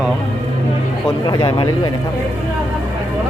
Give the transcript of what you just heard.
2 คนก็ทยอยมาเรื่อยๆนะครับ